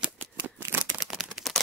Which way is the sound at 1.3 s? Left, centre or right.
Centre.